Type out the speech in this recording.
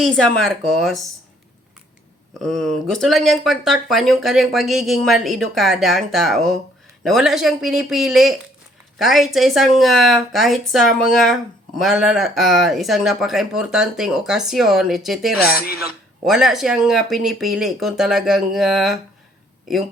Liza Marcos. Gusto lang niyang pagtakpan yung kanyang pagiging mal-edukada ang tao. Na wala siyang pinipili kahit sa mga isang napaka-importanteng okasyon, etc. Wala siyang pinipili kung talagang yung